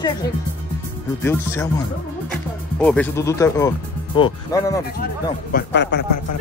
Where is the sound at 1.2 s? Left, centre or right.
Centre.